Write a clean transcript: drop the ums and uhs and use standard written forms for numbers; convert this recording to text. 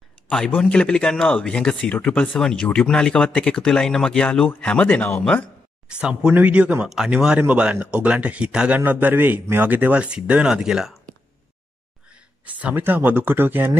අයිබෝන් කියලා පිළිගන්නවා විහඟ 0777 YouTube නාලිකාවත් එක්ක එකතු වෙලා ඉන්න මගේ යාළුවෝ හැම දෙනාම. සම්පූර්ණ වීඩියෝ එකම අනිවාර්යයෙන්ම බලන්න. ඔයගලන්ට හිතා ගන්නවත් බැරි වෙයි මේ වගේ දේවල් සිද්ධ වෙනවද කියලා. සමිතා මදුකොටුව කියන්නේ.